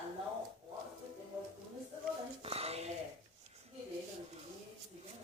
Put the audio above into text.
안 나왔을 때 뭐 돈을 쓰거나 했을 때 그게 대해서는.